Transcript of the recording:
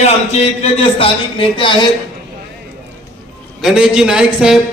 आमचे इथले जे स्थानिक नेते आहेत गणेशजी नाईक साहेब.